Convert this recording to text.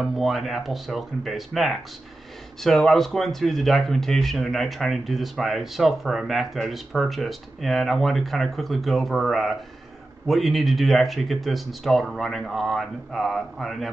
M1 Apple Silicon-based Macs. So I was going through the documentation the other night trying to do this myself for a Mac that I just purchased, and I wanted to kind of quickly go over what you need to do to actually get this installed and running on an